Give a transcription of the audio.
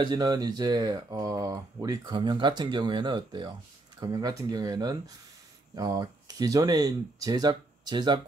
가지는 이제 우리 금형 같은 경우에는 어때요? 금형 같은 경우에는 기존의 제작.